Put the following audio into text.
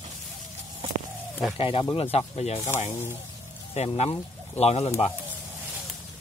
Cây đã bứng lên xong, bây giờ các bạn xem nấm lôi nó lên bờ.